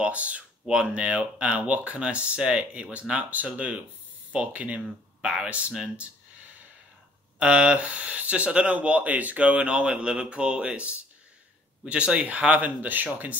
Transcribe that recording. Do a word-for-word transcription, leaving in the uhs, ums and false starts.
Lost one nil, and what can I say? It was an absolute fucking embarrassment. Uh, just I don't know what is going on with Liverpool. It's we're just like having the shocking